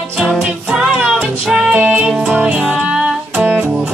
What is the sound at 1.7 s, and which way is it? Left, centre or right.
Music, right.